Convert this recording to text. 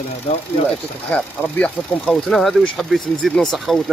هذا. الله يعطيك الخير، ربي يحفظكم خوتنا. هذا واش حبيت نزيد ننصح خوتنا.